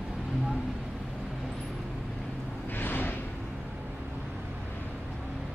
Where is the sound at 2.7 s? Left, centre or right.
Left.